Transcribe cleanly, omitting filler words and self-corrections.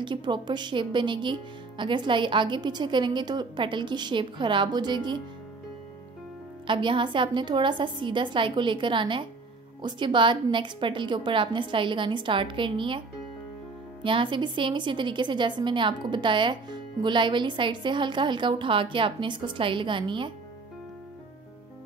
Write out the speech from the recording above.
की proper shape बनेगी। अगर सिलाई आगे पीछे करेंगे तो पेटल की शेप ख़राब हो जाएगी। अब यहाँ से आपने थोड़ा सा सीधा सिलाई को लेकर आना है। उसके बाद नेक्स्ट पेटल के ऊपर आपने सिलाई लगानी स्टार्ट करनी है। यहाँ से भी सेम इसी तरीके से जैसे मैंने आपको बताया है, गोलाई वाली साइड से हल्का हल्का उठा के आपने इसको सिलाई लगानी है।